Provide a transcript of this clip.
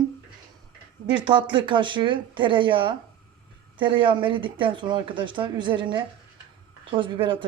Bir tatlı kaşığı tereyağı. Tereyağı eridikten sonra arkadaşlar üzerine toz biber atacağım.